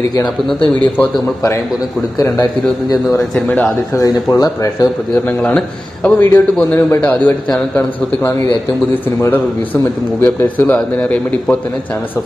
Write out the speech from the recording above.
ഇരിക്കുകയാണ്. അപ്പോൾ ഇന്നത്തെ വീഡിയോ ഭാഗത്ത് നമ്മൾ പറയാൻ പോകുന്നത് കുടുക്ക 2025 എന്ന് പറയുന്ന സിനിമയുടെ ആദ്യ ഷോ കഴിഞ്ഞപ്പോഴുള്ള പ്രേക്ഷക പ്രതികരണങ്ങളാണ്. അപ്പോൾ വീഡിയോ ഇട്ട് പോകുന്നതിന് മുമ്പായിട്ട് ആദ്യമായിട്ട് ചാനൽ കാണുന്ന സുഹൃത്തുക്കളാണെങ്കിൽ ഏറ്റവും പുതിയ സിനിമയുടെ റിവ്യൂസും മറ്റു മൂവി അപ്ഡേറ്റ്സുകളും ആദ്യം തന്നെ അറിയാൻ വേണ്ടി ഇപ്പോൾ തന്നെ ചാനൽ